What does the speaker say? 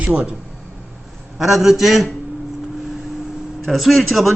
쉬워져. 알아들었지? 자, 수일치가